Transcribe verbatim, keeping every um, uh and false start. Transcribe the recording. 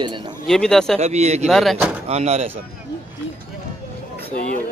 ये भी दस है? सभी एक ही। नर है? हाँ, नर है सब। सही हो।